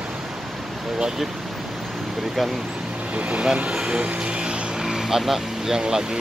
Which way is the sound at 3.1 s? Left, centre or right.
Right.